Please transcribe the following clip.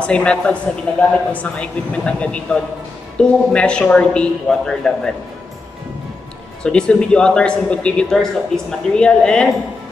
Sa methods na ginagamit o sa equipment ang gamiton to measure the water level. So this will be the authors and contributors of this material, and